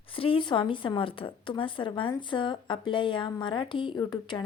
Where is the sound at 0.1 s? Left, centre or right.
Left.